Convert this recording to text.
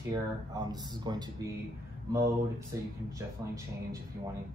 Here, this is going to be mode, so you can definitely change if you want to.